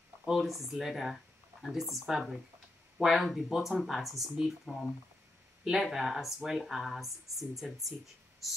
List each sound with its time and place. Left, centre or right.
0.3 s speech: centre